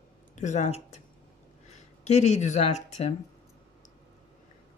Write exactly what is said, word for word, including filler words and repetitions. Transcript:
Düzelttim. Geriyi düzelttim.